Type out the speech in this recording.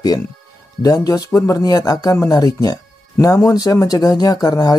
Dan Josh pun berniat akan menariknya. Namun Sam mencegahnya karena hal